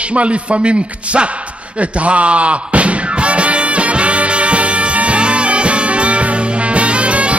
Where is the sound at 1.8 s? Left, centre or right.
Right.